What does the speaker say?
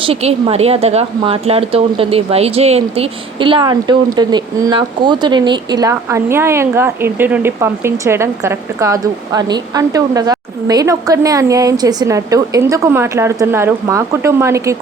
కౌశికి మర్యాదగా మాట్లాడుతూ ఉంటుంది. వైజయంతి ఇలా అంటూ ఉంటుంది, నా కూతురిని ఇలా అన్యాయంగా ఇంటి నుండి పంపించేయడం కరెక్ట్ కాదు అని అంటూ ఉండగా, నేనొక్కడినే అన్యాయం చేసినట్టు ఎందుకు మాట్లాడుతున్నారు? మా కుటుంబానికి.